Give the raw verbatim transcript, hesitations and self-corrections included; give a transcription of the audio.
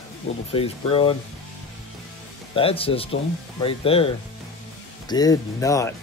Little Face Brewing. That system right there did not.